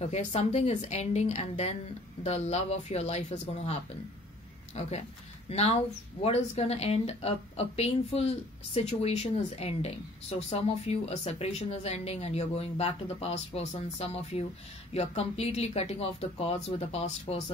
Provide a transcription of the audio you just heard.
Okay, something is ending and then the love of your life is going to happen. Okay, now what is going to end? A painful situation is ending. So some of you, a separation is ending and you're going back to the past person. Some of you, you're completely cutting off the cords with the past person.